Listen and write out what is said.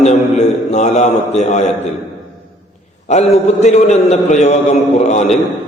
നംല് 4-ാമത്തെ ആയത്തിൽ. അൽ മുബ്തിലൂൻ എന്ന പ്രയോഗം ഖുർആനിൽ.